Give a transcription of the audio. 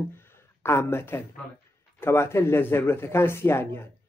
عامەتەن. کەواتە لە زەرورەتەکان سیانیان.